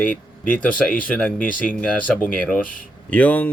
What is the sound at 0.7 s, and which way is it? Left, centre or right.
Speech, left.